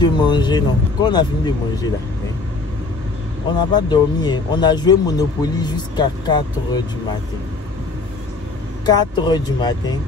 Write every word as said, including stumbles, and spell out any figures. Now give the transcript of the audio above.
De manger, non. Quand on a fini de manger là, hein, on n'a pas dormi, hein. On a joué Monopoly jusqu'à quatre heures du matin. quatre heures du matin.